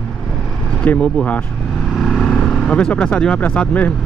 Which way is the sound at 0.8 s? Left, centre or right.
Centre.